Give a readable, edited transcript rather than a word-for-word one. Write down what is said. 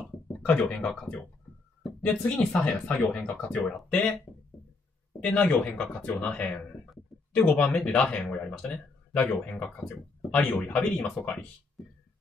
家行変革活用。で、次に左辺、作業変革活用をやって、で、な行変革活用、な辺。で、5番目でら辺をやりましたね。ら行変革活用。ありよりはびり今そかり。